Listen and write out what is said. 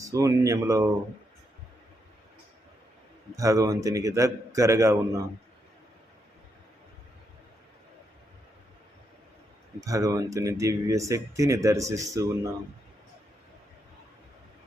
శూన్యంలో భగవంతునికి దగ్గరగా ఉన్నాం. భగవంతుని దివ్య శక్తిని దర్శిస్తూ ఉన్నాం.